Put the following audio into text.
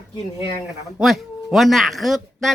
กินแฮงกันนะมัน โอ้ยหัวหน้าคือแต่